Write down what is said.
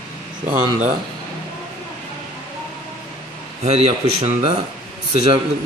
Şu anda her yapışında sıcaklık.